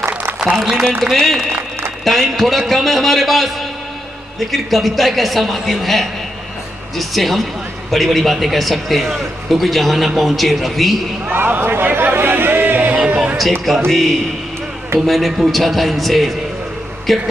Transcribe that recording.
Parliament में time थोड़ा कम है हमारे पास, लेकिन कविता एक ऐसा माध्यम है जिससे हम बड़ी बड़ी बातें कह सकते हैं, क्योंकि जहां ना पहुंचे रवि वहां पहुंचे कवि। तो मैंने पूछा था इनसे कि।